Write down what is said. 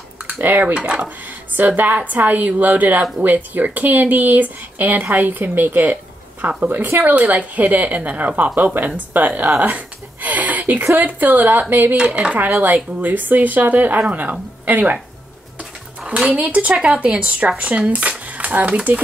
There we go. So that's how you load it up with your candies and how you can make it pop open. You can't really like hit it and then it'll pop open, but you could fill it up maybe and kind of like loosely shut it. I don't know. Anyway, we need to check out the instructions. We did